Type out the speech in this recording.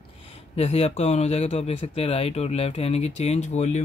जैसे ही आपका ऑन हो जाएगा तो आप देख सकते हैं राइट और लेफ्ट, यानी कि चेंज वॉल्यूम।